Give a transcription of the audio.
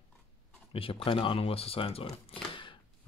Ich habe keine Ahnung, was das sein soll.